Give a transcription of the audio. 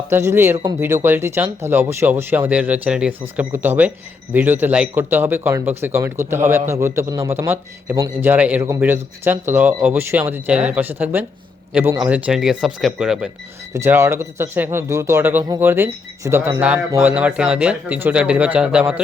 আপনারা যদি এরকম ভিডিও কোয়ালিটি চান তাহলে অবশ্যই অবশ্যই আমাদের চ্যানেলটিকে সাবস্ক্রাইব করতে হবে, ভিডিওতে লাইক করতে হবে, কমেন্ট বক্সে কমেন্ট করতে হবে আপনার গুরুত্বপূর্ণ মতামত। এবং যারা এরকম ভিডিও দেখতে চান তাহলে অবশ্যই আমাদের চ্যানেলের পাশে থাকবেন এবং আমাদের চ্যানেলটিকে সাবস্ক্রাইব করে রাখবেন। তো যারা অর্ডার করতে চাচ্ছেন এখন দ্রুত অর্ডার কনফার্ম করে দিন। শুধু আপনার নাম, মোবাইল নাম্বার, ঠিকানা দিয়ে 300 টাকা ডেলিভারি চার্জ দেওয়া মাত্র।